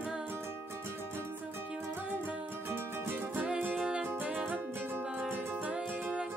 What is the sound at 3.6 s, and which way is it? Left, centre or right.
Music, right.